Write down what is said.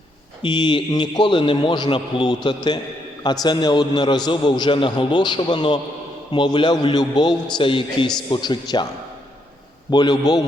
І ніколи не можна плутати, а це неодноразово вже наголошувано, мовляв, любов – це якісь почуття. Бо любов